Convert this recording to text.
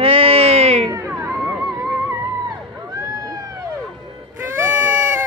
Hey.